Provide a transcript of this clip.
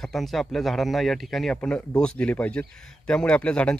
खतांचा आपल्या झाडांना या ठिकाणी आपण डोस दिले पाहिजेत. त्यामुळे आपल्या झाडांची